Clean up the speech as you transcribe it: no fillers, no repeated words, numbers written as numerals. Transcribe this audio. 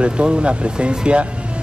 Sobre todo una presencia